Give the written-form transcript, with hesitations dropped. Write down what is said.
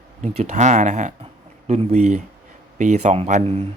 1.5 นะฮะ รุ่น V ปี